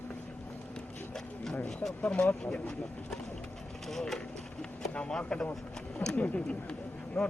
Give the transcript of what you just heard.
Sir, ఒకసారి mask. నా mask అంటే. నో.